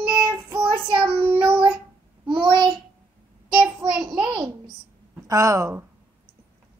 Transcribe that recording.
For some more different names. Oh.